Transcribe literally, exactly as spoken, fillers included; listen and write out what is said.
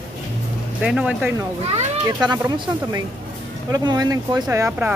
dez e noventa e nove. E está na promoção também. Olha como vendem coisa allá para.